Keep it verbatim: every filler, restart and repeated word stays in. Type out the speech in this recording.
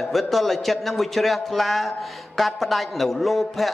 វាទល់ចិត្តនឹងវាជ្រះថ្លាកាត់ផ្ដាច់នៅលោភៈ។